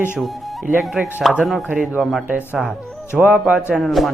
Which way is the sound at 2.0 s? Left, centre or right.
Centre.